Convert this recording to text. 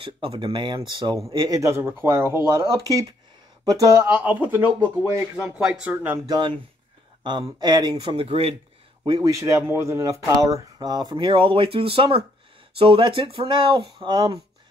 Of a demand, so it doesn't require a whole lot of upkeep. But I'll put the notebook away because I'm quite certain I'm done adding from the grid. We should have more than enough power from here all the way through the summer. So that's it for now.